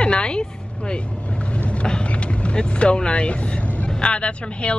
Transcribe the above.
Nice? Wait. It's so nice. That's from Halo.